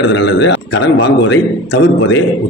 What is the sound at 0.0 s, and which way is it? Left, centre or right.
A man's voice, left.